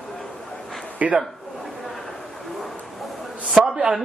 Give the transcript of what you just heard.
Idan, sabi'an.